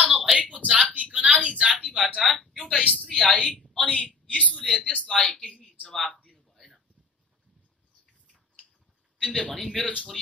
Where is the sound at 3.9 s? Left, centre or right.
Left.